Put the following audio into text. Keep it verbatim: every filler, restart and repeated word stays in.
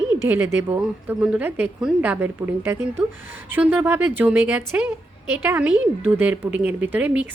ঢেলে দেব। তো বন্ধুরা দেখুন, ডাবের পুডিংটা কিন্তু সুন্দরভাবে জমে গেছে। এটা আমি দুধের পুডিংয়ের ভিতরে মিক্স।